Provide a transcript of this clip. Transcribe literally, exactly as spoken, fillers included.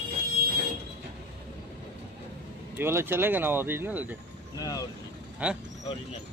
ये वाला चलेगा ना ओरिजिनल? ना, ओरिजिनल। हाँ। ओरिजिनल।